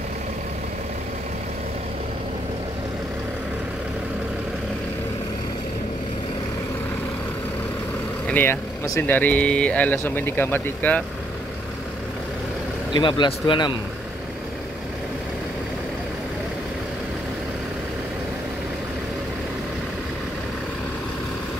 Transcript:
Ini ya, mesin dari LS Omni 343 1526.